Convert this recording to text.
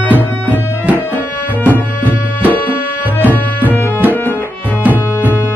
(no speech)